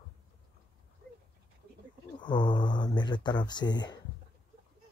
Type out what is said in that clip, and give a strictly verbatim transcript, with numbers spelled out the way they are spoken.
मेरे तरफ से।